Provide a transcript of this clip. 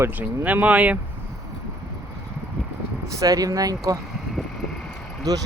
Немає. Все рівненько. Дуже.